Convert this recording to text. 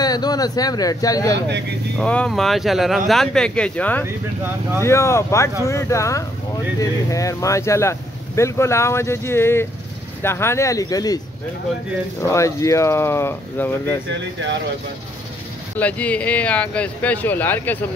दोनों same rate 40 40। ओ माशाअल्लाह, Ramzan package. हाँ जी, बट स्वीट। हाँ, ओ तेरी खैर, माशाअल्लाह। बिल्कुल आवा जी, दहाने वाली गली। बिल्कुल जी। ओ जी, जबरदस्त। तैयार होए। जी, ए आ गए स्पेशल हर किस्म।